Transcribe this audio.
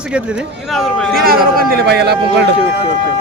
कसं घेतली ती? 3000 रुपये दिले पाहिजे आपण. Okay okay okay.